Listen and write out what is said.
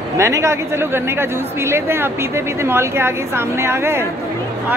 मैंने कहा कि चलो गन्ने का जूस पी लेते हैं। अब पीते पीते मॉल के आगे सामने आ गए। और